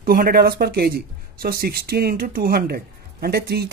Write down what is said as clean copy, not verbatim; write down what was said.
$200 per kg. So 16 into 200 అంటే three.